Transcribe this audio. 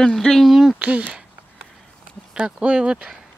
Длинненький. Вот такой вот.